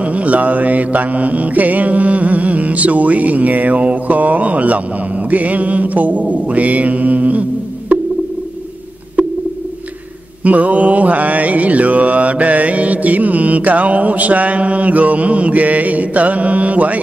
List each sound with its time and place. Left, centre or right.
0.0 s mantra: right
10.4 s mantra: right